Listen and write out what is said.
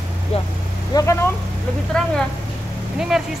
Ya, ya kan Om, lebih terang ya. Ini Mercy.